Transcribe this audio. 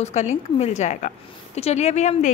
उसका लिंक मिल जाएगा। तो चलिए अभी हम